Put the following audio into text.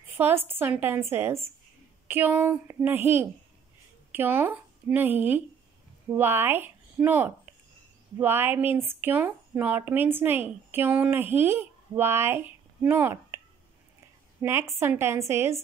First sentence is क्यों नहीं? क्यों नहीं? Why not? Why means क्यों, not means नहीं। क्यों नहीं? Why not? Next sentence is.